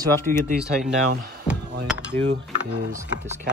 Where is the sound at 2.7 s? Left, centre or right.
Right.